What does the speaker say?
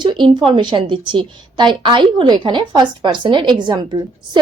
Information দিচ্ছি, তাই I হলো এখানে ফার্স্ট পার্সনের এক্সাম্পল।